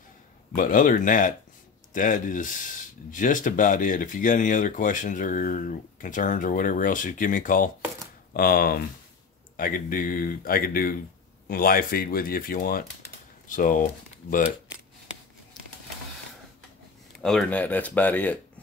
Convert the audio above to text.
But other than that, that is just about it. If you got any other questions or concerns or whatever else, just give me a call. I could do live feed with you if you want. So, but other than that, that's about it.